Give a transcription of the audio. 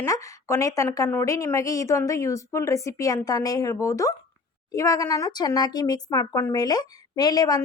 ಕೊನೆ ತನಕ ನೋಡಿ, ನಿಮಗೆ ಇದೊಂದು ಯೂಸ್ಫುಲ್ ರೆಸಿಪಿ ಅಂತಾನೆ ಹೇಳ್ಬೋದು. ಇವಾಗ ನಾನು ಚೆನ್ನಾಗಿ ಮಿಕ್ಸ್ ಮಾಡ್ಕೊಂಡ್ಮೇಲೆ ಮೇಲೆ ಒಂದು.